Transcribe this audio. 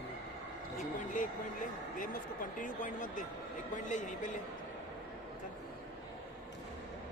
एक पॉइंट ले, एक पॉइंट ले, दे मत उसको, कंटिन्यू पॉइंट मत दे, एक पॉइंट ले, यहीं पे ले, चल।